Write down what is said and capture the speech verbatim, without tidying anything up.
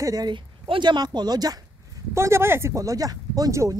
Kẹ̀dẹ̀rẹ̀, oúnjẹ máa pọ̀ lọ́jà. Tó oúnjẹ báyẹ̀ ti pọ̀ lọ́jà, oúnjẹ ò ní.